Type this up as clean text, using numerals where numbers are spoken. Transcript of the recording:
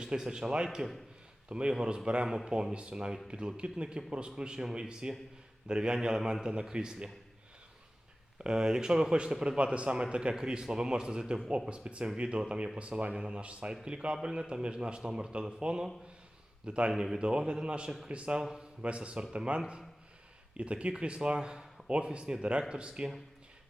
1000 лайків, то ми його розберемо повністю, навіть підлокітники порозкручуємо і всі дерев'яні елементи на кріслі. Якщо ви хочете придбати саме таке крісло, ви можете зайти в опис під цим відео, там є посилання на наш сайт клікабельне, там є наш номер телефону, детальні відеогляди наших крісел, весь асортимент. І такі крісла офісні, директорські.